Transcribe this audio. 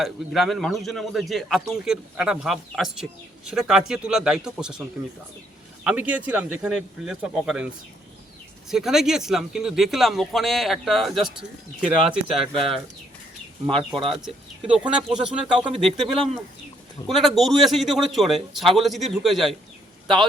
গ্রামের মানুষজনের মধ্যে যে আতঙ্কের একটা ভাব আসছে, সেটা কাটিয়ে তোলার দায়িত্ব প্রশাসনকে নিতে হবে। আমি গিয়েছিলাম যেখানে place of occurrence, সেখানে গিয়েছিলাম, কিন্তু দেখলাম ওখানে একটা জাস্ট ঘেরা আছে, একটা মার্ক করা আছে, কিন্তু ওখানে প্রশাসনের কাউকে আমি দেখতে পেলাম না। কোনো একটা গরু এসে যদি ওখানে চড়ে, ছাগল এসে যদি ঢুকে যায়, তাহলে।